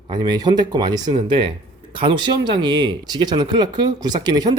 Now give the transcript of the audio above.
아니면 현대 거 많이 쓰는데, 간혹 시험장이 지게차는 클라크, 굴삭기는 현대.